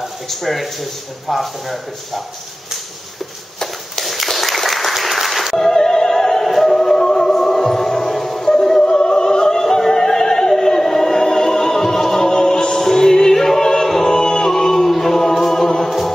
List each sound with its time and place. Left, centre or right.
0.3 s speech: centre
3.9 s applause: centre
5.6 s music: centre
8.8 s opera: left
10.5 s music: centre